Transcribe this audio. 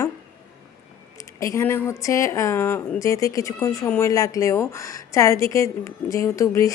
এখানে হচ্ছে যেতে কিছুক্ষণ সময় লাগলেও চারিদিকে যেহেতু বৃষ্টি।